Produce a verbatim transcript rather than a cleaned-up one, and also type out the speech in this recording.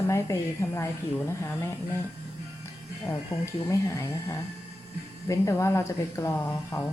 ไม่ไปทำลายผิวนะคะ ไม่ไม่ โครงคิ้วไม่หายนะคะ เว้นแต่ว่าเราจะไปกรอเขา